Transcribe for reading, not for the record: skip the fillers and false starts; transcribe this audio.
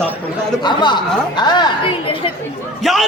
ஆமா. யார்?